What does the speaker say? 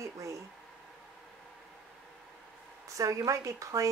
So you might be